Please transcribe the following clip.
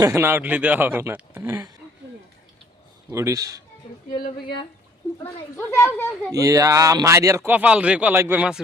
না উঠলি দেওয়া হবে না। উড়িস। ইয়া মারিয়ার কপাল রে, কলাইবে মাছ।